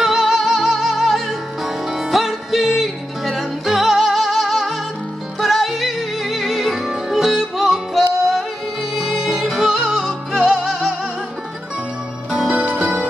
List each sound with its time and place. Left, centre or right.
0.0 s music: centre
12.3 s music: centre